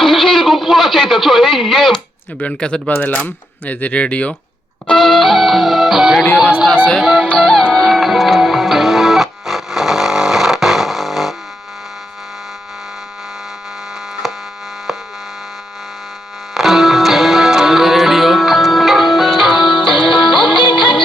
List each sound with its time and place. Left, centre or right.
0.0 s a sound: centre
2.4 s speech: centre
4.9 s music: centre
14.2 s hum: centre
16.6 s music: centre
19.7 s music: left